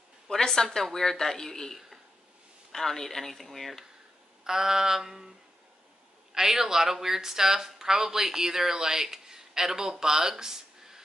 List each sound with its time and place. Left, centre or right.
0.4 s a woman's voice: centre
2.7 s speech: centre
4.5 s a sound: centre
6.3 s speech: centre